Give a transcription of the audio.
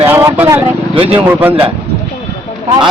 ಬಂದ್ರೆ ಯೋಜನೆಗಳು ಬಂದ್ರೆ.